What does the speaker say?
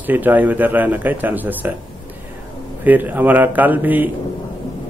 Dry weather रहने का chances है। फिर हमारा कल भी।